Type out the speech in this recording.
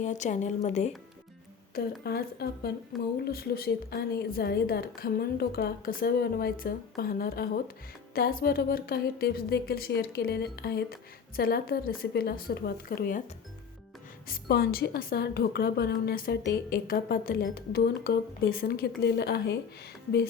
या चॅनलमध्ये. तर आज आपण मऊ लुसलुशीत आणि जाळीदार खमण ढोकळा कसं बनवायचं पाहणार आहोत. त्याचबरोबर काही टिप्स देखील शेअर केलेले आहेत. चला तर रेसिपीला सुरुवात करूयात. स्पॉन्जी असा ढोकळा बनवण्यासाठी एका पातेल्यात 2 कप बेसन घेतलेलं आहे.